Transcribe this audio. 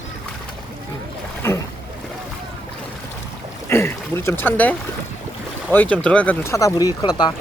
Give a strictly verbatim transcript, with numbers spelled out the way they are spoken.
물이 좀 찬데? 어이, 좀 들어가니까 좀 차다. 물이 큰일 났다.